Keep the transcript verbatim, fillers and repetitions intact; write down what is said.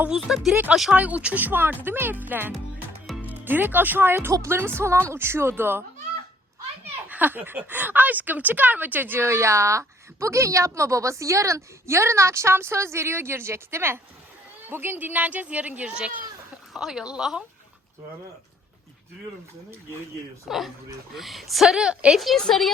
Havuzda direkt aşağıya uçuş vardı, değil mi Eflin? Direkt aşağıya toplarımız falan uçuyordu. Anne. Aşkım, çıkarma çocuğu ya. Bugün yapma babası. Yarın yarın akşam söz veriyor, girecek, değil mi? Bugün dinleneceğiz, yarın girecek. Ay Allah'ım. Tuana, ittiriyorum seni, geri geliyorsun buraya. Sarı, Eflin sarıya.